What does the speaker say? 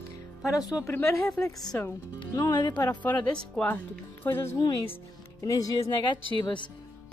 Para sua primeira reflexão, não leve para fora desse quarto coisas ruins, energias negativas.